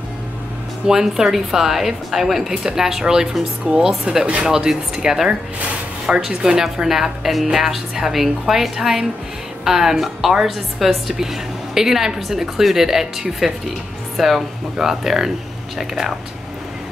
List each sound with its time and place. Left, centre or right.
0.8 s speech: centre